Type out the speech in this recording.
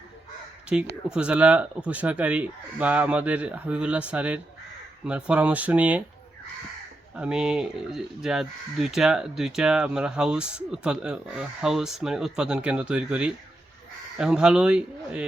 ঠিক উপজেলা উপসহকারী বা আমাদের হাবিবুল্লাহ স্যারের মানে পরামর্শ নিয়ে আমি যা দুইটা দুইটা আমরা হাউস মানে উৎপাদন কেন্দ্র তৈরি করি। এখন ভালোই।